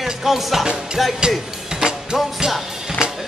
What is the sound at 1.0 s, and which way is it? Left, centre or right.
Music, centre.